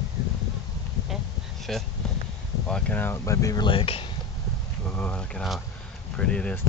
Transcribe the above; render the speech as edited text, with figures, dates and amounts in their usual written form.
Fifth. Walking out by Beaver Lake. Oh, look at how pretty it is.